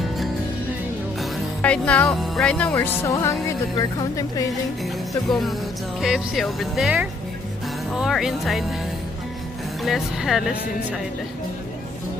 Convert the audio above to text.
Right now we're so hungry that we're contemplating to go KFC over there or inside Les Halles inside.